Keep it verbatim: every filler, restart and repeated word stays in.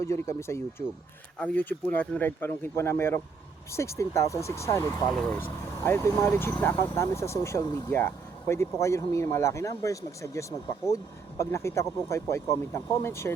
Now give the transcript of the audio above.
Nyo rin kami sa YouTube. Ang YouTube po natin, Red Parunquin po, na mayroong sixteen thousand six hundred followers. Ayun po yung mga legit na account namin sa social media. Pwede po kayo humingi ng mga lucky numbers, mag-suggest, magpa-code. Pag nakita ko po kayo po ay comment ng comment, share.